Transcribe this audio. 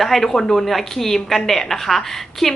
จะให้ทุกคนดูเนื้อครีมกันแดดนะคะครีม